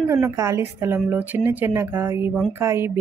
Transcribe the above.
ఉన్న ఖాళీ స్థలంలో చిన్న చిన్నగా ఈ వంకాయ.